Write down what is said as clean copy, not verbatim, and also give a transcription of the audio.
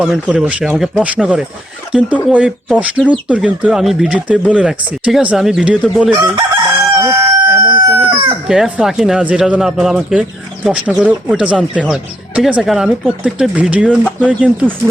Comment করে বসে, আমাকে প্রশ্ন করে, কিন্তু ওই প্রশ্নের উত্তর কিন্তু আমি ভিডিওতে বলে রাখছি, ঠিক আছে? আমি ভিডিওতে বলে দিই, বা আমি এমন কোনো কিছু গ্যাপ রাখি না যেটা যেন আপনারা আমাকে প্রশ্ন করে ওইটা জানতে হয়, ঠিক আছে? কারণ আমি প্রত্যেকটা ভিডিওতে কিন্তু পুরো